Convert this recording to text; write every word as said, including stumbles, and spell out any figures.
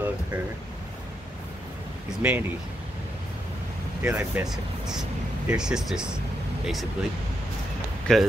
Her is Mandy. They're like best friends. They're sisters, basically. Cause.